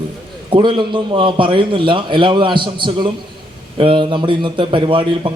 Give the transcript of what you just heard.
കൂടുതലൊന്നും പറയുന്നില്ല. എല്ലാവിധ ആശംസകളും നമ്മുടെ ഇന്നത്തെ പരിപാടിയിൽ.